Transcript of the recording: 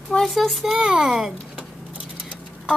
Why so sad?